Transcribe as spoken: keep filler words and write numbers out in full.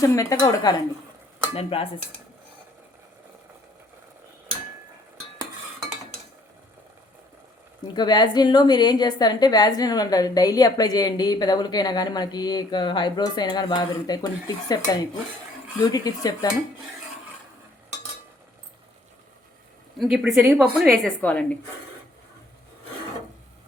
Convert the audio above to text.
మెత్తగా ఉడకాలండి దాని ప్రాసెస్. ఇంకా వ్యాజ్లిన్లో మీరు ఏం చేస్తారంటే, Vaseline daily apply చేయండి. పెదవులకైనా కానీ మనకి ఐబ్రోస్ అయినా కానీ బాగా పెరుగుతాయి. కొన్ని టిప్స్ చెప్తాను మీకు, బ్యూటీ టిప్స్ చెప్తాను. ఇంక ఇప్పుడు శనగపప్పును వేసేసుకోవాలండి.